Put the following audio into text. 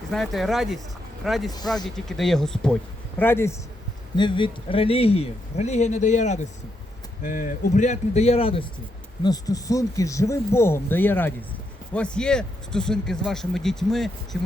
Знаєте, радість справді тільки дає Господь. Радість не від релігії. Релігія не дає радості. Обряд не дає радості. Но стосунки з живим Богом дає радість. У вас є стосунки з вашими дітьми чи